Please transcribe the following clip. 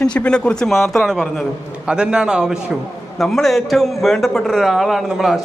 റിലേഷൻഷിപ്പിനെ കുറിച്ച് മാത്രമാണ് പറഞ്ഞത്. അതന്നെയാണ് ആവശ്യവും. നമ്മൾ ഏറ്റവും വേണ്ടപ്പെട്ട ഒരാളാണ് നമ്മൾ.